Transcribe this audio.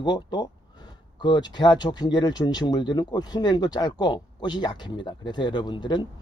또 그 개화초 균계를 준 식물들은 꽃 수명도 짧고 꽃이 약합니다. 그래서 여러분들은